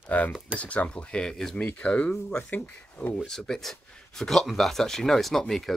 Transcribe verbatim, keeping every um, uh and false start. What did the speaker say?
Um, this example here is Meeco, I think. Oh, it's a bit forgotten that actually. No, it's not Meeco.